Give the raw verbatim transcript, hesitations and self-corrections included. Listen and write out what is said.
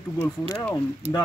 Tugol fure on.